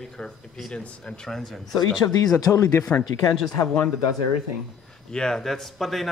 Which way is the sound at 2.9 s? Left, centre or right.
Left.